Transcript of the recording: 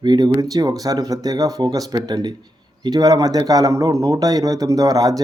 వీటి గురించి ఒకసారి ప్రత్యేక ఫోకస్ పెట్టండి. ఇటీవల మధ్యకాలంలో 129వ రాజ్య.